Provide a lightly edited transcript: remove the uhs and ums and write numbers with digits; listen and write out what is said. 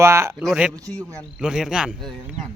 ว่ารถเฮ็ด ไปขี่อยู่แม่น รถเฮ็ดงาน เออ เฮ็ดงาน